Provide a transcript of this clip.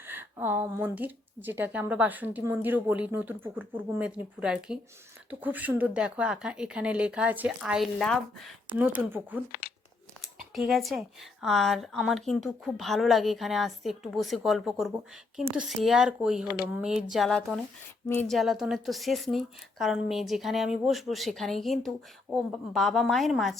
মন্দির, যেটাকে আমরা বাসন্তী মন্দিরও বলি, নতুন পুকুর, পূর্ব মেদিনীপুর আর কি। তো খুব সুন্দর দেখো, এখানে লেখা আছে I love নতুন পুকুর, ঠিক আছে। আর আমার কিন্তু খুব ভালো লাগে এখানে আসতে, একটু বসে গল্প করব। কিন্তু সে আর কই হলো, মেয়ের জ্বালাতনের তো শেষ নেই। কারণ মেয়ে যেখানে আমি বসবো সেখানেই কিন্তু ও বাবা মায়ের মাঝ।